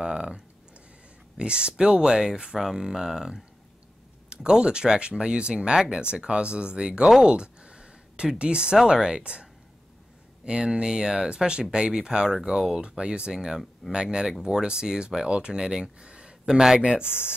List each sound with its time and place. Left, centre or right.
0.0 s speech: centre
1.4 s speech: right
7.2 s a sound: right
8.4 s speech: right